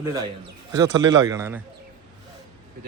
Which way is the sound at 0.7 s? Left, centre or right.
Centre.